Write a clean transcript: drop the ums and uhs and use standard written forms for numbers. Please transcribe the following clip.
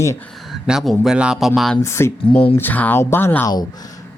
นะครับผมเวลาประมาณ 10 โมงเช้าบ้านเรา